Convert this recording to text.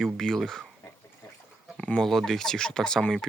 Білих, молодих, ці, що так само їм.